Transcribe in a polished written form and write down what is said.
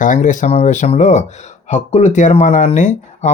కాంగ్రెస్ సమావేశంలో హక్కుల తీర్మానాన్ని.